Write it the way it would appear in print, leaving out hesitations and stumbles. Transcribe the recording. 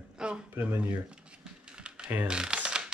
Oh. Put them in your hands.